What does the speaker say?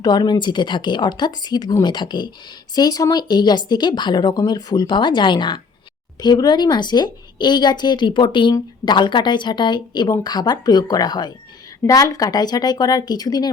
ডরমেন্সিতে থাকে, অর্থাৎ শীত ঘুমে থাকে। সেই সময় এই গাছ থেকে ভালো রকমের ফুল পাওয়া যায় না। ফেব্রুয়ারি মাসে এই গাছে রিপোর্টিং, ডাল কাটাই ছাঁটাই এবং খাবার প্রয়োগ করা হয়। ডাল কাটাই ছাঁটাই করার কিছুদিনের